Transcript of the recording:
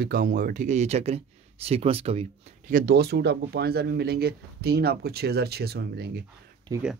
काम हुआ है, ठीक है। ये चेक करें सीक्वेंस का भी, ठीक है। 2 सूट आपको 5000 में मिलेंगे, 3 आपको 6600 में मिलेंगे, ठीक है।